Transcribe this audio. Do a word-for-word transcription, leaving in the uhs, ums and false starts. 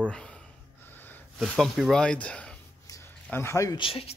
The bumpy ride. And how you check